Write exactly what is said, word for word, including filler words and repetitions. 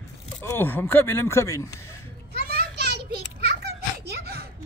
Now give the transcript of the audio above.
Oh, I'm coming, I'm coming. Come on, Daddy Pig. How come you?